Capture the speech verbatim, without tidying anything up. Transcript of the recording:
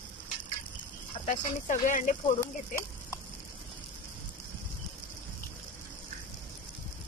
आता असे मी सगळे अंडे फोडून घेते.